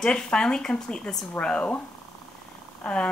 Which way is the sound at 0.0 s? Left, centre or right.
Left.